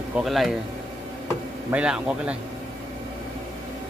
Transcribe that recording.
Có cái này, máy nào cũng có cái này.